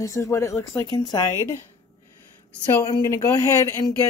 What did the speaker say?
This is what it looks like inside. So I'm going to go ahead and get